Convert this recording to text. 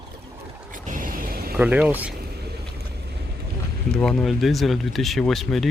Колеос 2.0 дизель, 2008 рік.